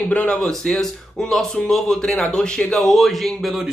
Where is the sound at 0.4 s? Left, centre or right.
Centre.